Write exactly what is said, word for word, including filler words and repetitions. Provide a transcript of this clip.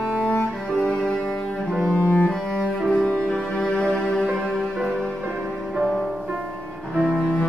(no speech)